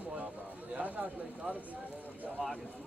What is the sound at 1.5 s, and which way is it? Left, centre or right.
Speech, right.